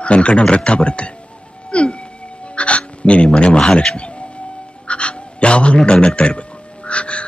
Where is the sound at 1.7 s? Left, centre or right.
Left.